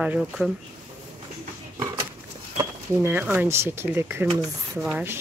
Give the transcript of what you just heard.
Rock'un. Yine aynı şekilde kırmızısı var.